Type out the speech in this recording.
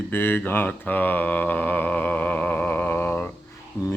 গাঁথা।